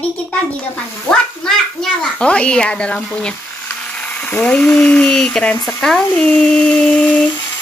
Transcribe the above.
Jadi kita di depannya. What? Mak nyala. Oh iya, ada lampunya. Wih, keren sekali.